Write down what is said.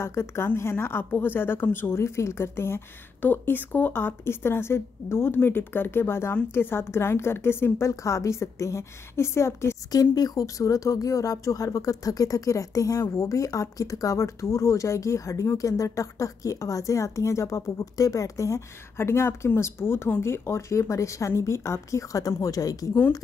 ताकत कम है ना, आप बहुत ज़्यादा कमज़ोरी फील करते हैं, तो इसको आप इस तरह से दूध में डिप करके बादाम के साथ ग्राइंड करके सिंपल खा भी सकते हैं। इससे आपकी स्किन भी खूबसूरत होगी और आप जो हर वक्त थके थके रहते हैं वो भी आपकी थकावट दूर हो जाएगी। हड्डियों के अंदर टक टक की आवाज़ें आती हैं जब आप उठते बैठते हैं, हड्डियाँ आपकी मजबूत होंगी और ये परेशानी भी आपकी ख़त्म हो जाएगी। गूंद।